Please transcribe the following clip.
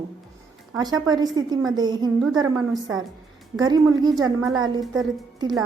अशा परिस्थितीमध्ये हिंदू धर्मानुसार घरी मुलगी जन्माला आली तर तिला.